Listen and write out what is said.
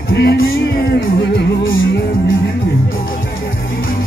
Take me anywhere, let me be.